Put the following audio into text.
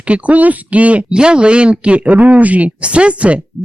Колоски, ялинки, ружі – все це.